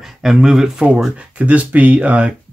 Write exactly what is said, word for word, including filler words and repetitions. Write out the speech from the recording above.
and move it forward? Could this be uh,